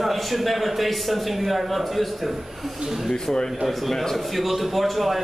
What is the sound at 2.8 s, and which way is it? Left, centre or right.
Speech, centre.